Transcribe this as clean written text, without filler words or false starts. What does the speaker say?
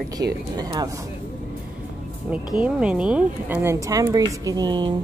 Cute. And they have Mickey and Minnie, and then Tambry's getting